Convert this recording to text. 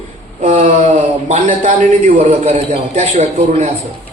मान्यता आणि निधी वर्ग करण्यात यावा, त्याशिवाय करू नये असं.